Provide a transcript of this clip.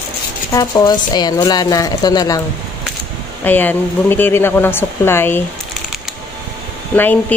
Tapos, ayan, wala na. Ito na lang. Ayan, bumili rin ako ng supply. 90.